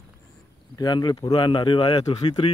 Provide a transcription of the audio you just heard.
Kemudian liburan Hari Raya Idul Fitri.